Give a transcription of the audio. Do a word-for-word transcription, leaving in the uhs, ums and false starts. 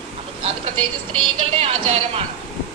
അത് പ്രത്യേകിച്ച് സ്ത്രീകളുടെ ആചാരമാണ്.